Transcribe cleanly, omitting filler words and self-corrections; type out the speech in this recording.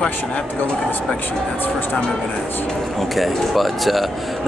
Question. I have to go look at the spec sheet. That's the first time I've been asked. Okay, but.